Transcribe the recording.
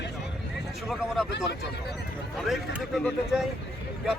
শুভকামনা আপনার দলের জন্য। আমরা একটু যুক্ত করতে চাই।